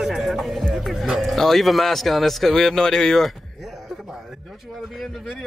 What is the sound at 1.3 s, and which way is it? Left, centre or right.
A man's voice, centre.